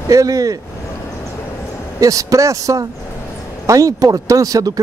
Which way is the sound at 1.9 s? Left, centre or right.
Right.